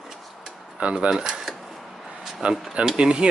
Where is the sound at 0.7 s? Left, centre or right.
Right.